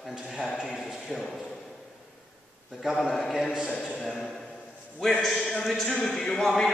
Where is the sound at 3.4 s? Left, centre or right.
Centre.